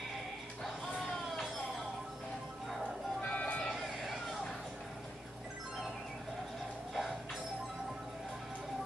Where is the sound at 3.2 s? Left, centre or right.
Left.